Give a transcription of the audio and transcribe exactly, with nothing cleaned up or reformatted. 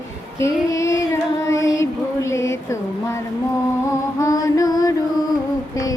কে রয় ভুলে তোমার মোহন রূপে।